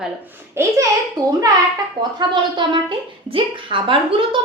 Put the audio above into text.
এই যে তোমরা একটা কথা বলো তো আমাকে, যে খাবারগুলো তো।